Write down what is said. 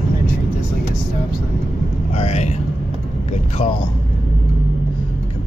I'm gonna treat this like a stop sign. All right. Good call.